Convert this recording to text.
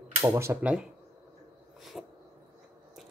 Power supply.